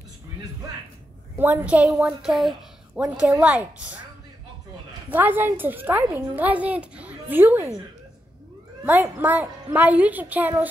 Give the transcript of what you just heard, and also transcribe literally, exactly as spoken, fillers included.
one K, one K, one K likes. You guys ain't subscribing. You guys ain't viewing. My, my, my YouTube channel.